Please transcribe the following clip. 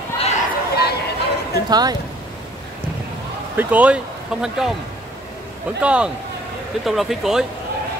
Kim Thái. Phi cuối không thành công. Vẫn còn. Tiếp tục là phi cuối.